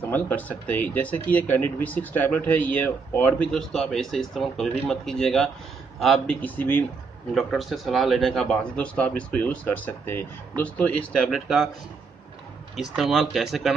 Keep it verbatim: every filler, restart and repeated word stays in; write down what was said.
इस्तेमाल कर सकते हैं। जैसे कि ये candid we six tablet है, ये और भी दोस्तों आप ऐसे इस्तेमाल कभी भी मत कीजिएगा। आप भी किसी भी डॉक्टर से सलाह लेने का बाद दोस्तों आप इसको यूज़ कर सकते हैं। दोस्तों इस टैबलेट का इस्तेमाल कैसे करना।